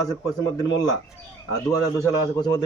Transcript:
আছে কসিমুদ্দিন মোল্লা, আর 2002 সালে আছে কসিমুদ্দিন।